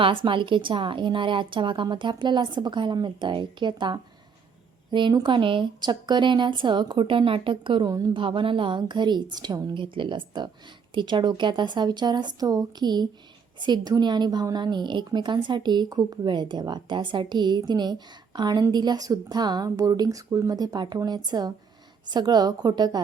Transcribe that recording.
खास मालिकेच्या येणाऱ्या आजच्या भागामध्ये आपल्याला असं बघायला मिळतं आहे की आता रेणुकाने चक्कर येण्याचं खोटं नाटक करून भावनाला घरीच ठेवून घेतलेलं असतं. तिच्या डोक्यात असा विचार असतो की सिद्धूने आणि भावनाने एकमेकांसाठी खूप वेळ द्यावा, त्यासाठी तिने आनंदीलासुद्धा बोर्डिंग स्कूलमध्ये पाठवण्याचं सगळं खोटं.